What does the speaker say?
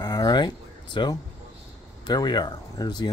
All right, so there we are. There's the